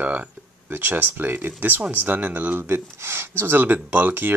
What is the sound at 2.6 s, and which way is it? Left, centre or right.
Speech, right.